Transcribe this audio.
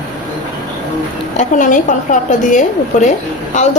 এখন আমি কর্নফ্লাওয়ারটা দিয়ে উপরে আলু।